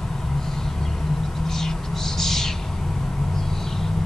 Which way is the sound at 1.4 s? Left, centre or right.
Centre.